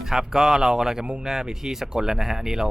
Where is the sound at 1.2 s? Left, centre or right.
Centre.